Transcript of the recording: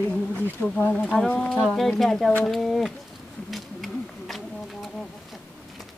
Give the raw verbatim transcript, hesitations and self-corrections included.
Aro.